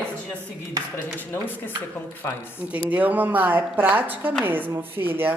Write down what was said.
10 dias seguidos pra gente não esquecer como que faz. Entendeu, mamãe? É prática mesmo, filha.